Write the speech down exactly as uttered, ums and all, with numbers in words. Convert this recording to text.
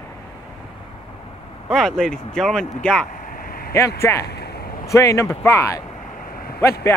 Alright, ladies and gentlemen, we got Amtrak, train number five, westbound.